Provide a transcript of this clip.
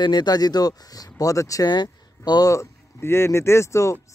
नेताजी तो बहुत अच्छे हैं और ये नीतीश तो।